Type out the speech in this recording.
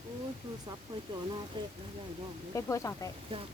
โอ้ยโทรศัพท์คอยจ่อหน้าเตะแล้วยายบอกเลย เป็นเพื่อช่องเตะ จาก